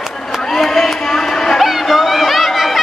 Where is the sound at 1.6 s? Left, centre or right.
Centre.